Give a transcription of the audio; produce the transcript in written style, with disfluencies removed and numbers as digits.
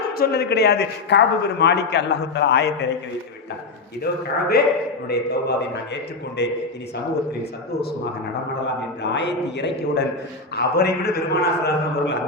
சொன்னது கிடையாது. கஅப் பின் மாலிக் அல்லாஹ் தஆலா ஆயத்தை இறக்கி வைத்து விட்டார். இதோ கஅபே, உன்னுடைய தௌபாவை நான் ஏற்றுக்கொண்டேன், இனி சமூகத்தில் சந்தோஷமாக நடமாடலாம் என்று ஆயத்தை இறக்கியவுடன் அவரை விட பெருமானார் ஸல்லல்லாஹு அலைஹி வஸல்லம் அவர்கள்.